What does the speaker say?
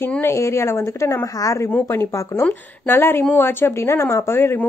சின்ன ஏரியாவில் வந்துக்கிட்டு நம்ம ஹேர் ரிமூவ் பண்ணி பார்க்கணும். நல்லா ரிமூவ் ஆச்சு அப்படின்னா நம்ம அப்போவே ரிமூவ்.